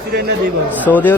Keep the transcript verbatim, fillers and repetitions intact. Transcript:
Saudi.